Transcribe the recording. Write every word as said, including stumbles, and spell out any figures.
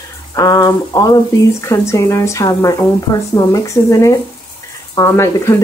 Um, all of these containers have my own personal mixes in it. Um, like the